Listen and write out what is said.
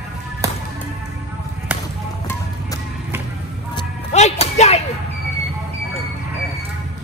Ê, trời.